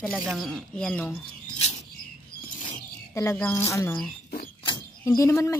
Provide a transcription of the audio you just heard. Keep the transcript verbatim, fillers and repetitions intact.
Talagang, yan o. Talagang ano, hindi naman.